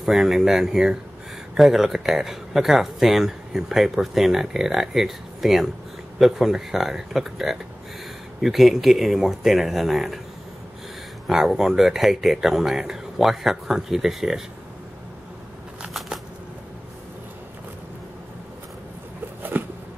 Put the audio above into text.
Finally done here. Take a look at that. Look how thin and paper thin that is. It's thin. Look from the side. Look at that. You can't get any more thinner than that. Alright, we're going to do a taste test on that. Watch how crunchy this is.